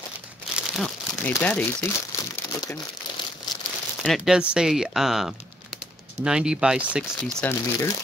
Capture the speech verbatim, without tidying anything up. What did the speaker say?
Oh, made that easy. Looking. And it does say uh, ninety by sixty centimeters.